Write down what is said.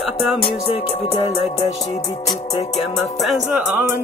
About music every day like that, she be too thick, and my friends are all in.